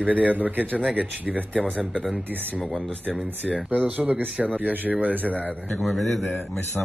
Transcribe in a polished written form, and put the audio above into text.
Di vederlo, perché cioè, non è che ci divertiamo sempre tantissimo quando stiamo insieme. Spero solo che sia una piacevole serata. E come vedete ho messo una